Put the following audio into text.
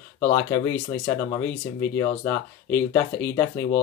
But like I recently said on my recent videos, that he definitely won't.